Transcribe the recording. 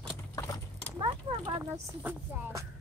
Bak baba nasıl güzel.